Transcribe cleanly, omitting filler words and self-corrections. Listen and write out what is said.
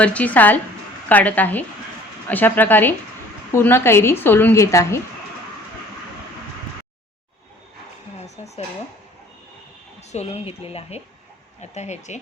वरची साल काढत आहे. अशा प्रकारे पूर्ण कैरी सोलून घेत आहे. असा सर्व सोलून घेतलेला आहे. आता ह्याचे.